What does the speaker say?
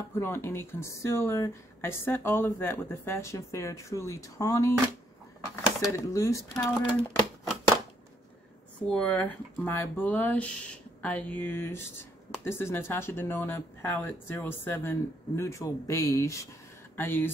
Put on any concealer. I set all of that with the Fashion Fair Truly Tawny Set It Loose powder. For my blush, I used, this is Natasha Denona Palette 07 Neutral Beige. I used